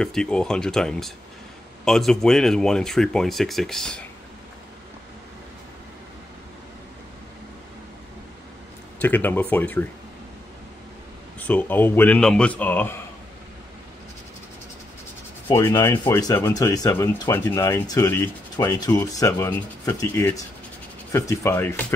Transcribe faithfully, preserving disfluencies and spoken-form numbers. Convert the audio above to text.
fifty or a hundred times. Odds of winning is one in three point six six. Ticket number forty-three. So our winning numbers are forty-nine, forty-seven, thirty-seven, twenty-nine, thirty, twenty-two, seven, fifty-eight, fifty-five,